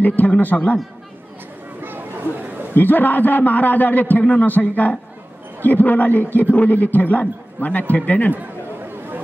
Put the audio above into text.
ठेक्न सक्लान्? हिजो राजा महाराजाहरूले ठेक्न नसकेका केपी ओलीले ठेक्लान् भन्दा ठेक्दैनन्।